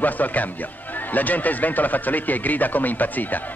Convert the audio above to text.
Guasto al cambio. La gente sventola fazzoletti e grida come impazzita.